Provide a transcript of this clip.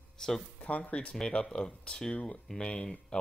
So concrete's made up of two main